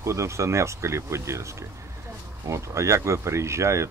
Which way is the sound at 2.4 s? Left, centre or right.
Right.